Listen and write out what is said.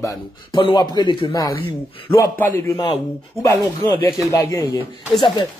Ba nou. Pandan w ap rele ke mari w, lè w ap pale de mari w, ou ba l yon grandè ke l pa genyen. E sa fè.